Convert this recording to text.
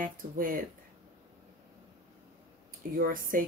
With your sacred.